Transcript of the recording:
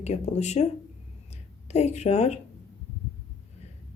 Yapılışı. Tekrar.